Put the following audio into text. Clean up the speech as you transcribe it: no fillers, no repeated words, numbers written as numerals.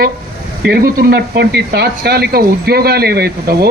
పెరుగుతున్నటువంటి తాత్కాలిక ఉద్యోగాలు ఏవైతున్నావో.